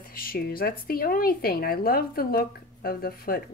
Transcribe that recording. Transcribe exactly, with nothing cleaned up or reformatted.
Shoes. That's the only thing. I love the look of the foot.